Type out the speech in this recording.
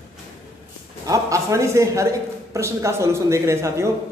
आप आसानी से हर एक प्रश्न का सॉल्यूशन देख रहे हैं साथियों।